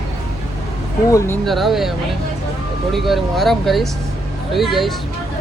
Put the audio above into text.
ફૂલ નીંદર આવે મને, તો થોડીક વાર હું આરામ કરીશ, સુઈ જઈશ.